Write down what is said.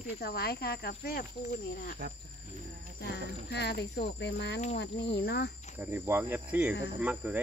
สิถวายค่ากาแฟปู่นี่ล่ะ ครับ จ้า หาได้โชคได้หมานงวดนี้เนาะ ก็นี่บอกเอฟซี เขามักตัวใด